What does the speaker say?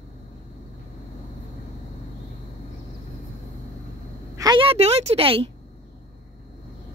How y'all doing today?